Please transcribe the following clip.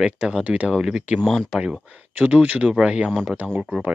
1 taka, 2 taka hoile bi kiman paribo. Chutu chutu para hi aman para dangor kuribo pare.